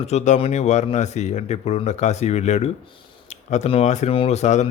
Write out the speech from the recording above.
చూద్దామని వారణాసి అంటే ఇప్పుడున్న కాశీ వెళ్ళాడు. అతను ఆశ్రమంలో సాధన.